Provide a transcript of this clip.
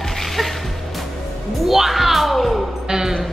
Wow!